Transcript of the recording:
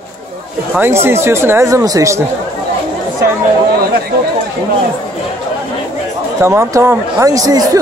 Hangisini istiyorsun? Elsa mı seçtin? Tamam. Hangisini istiyorsun?